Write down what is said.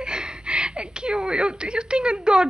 É que eu tenho dó.